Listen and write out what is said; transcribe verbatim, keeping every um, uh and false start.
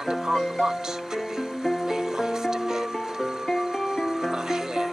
And upon what, prithee, may life depend? A hair.